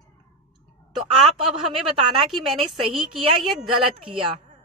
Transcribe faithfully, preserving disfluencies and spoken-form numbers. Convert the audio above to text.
तो आप अब हमें बताना कि मैंने सही किया या गलत किया।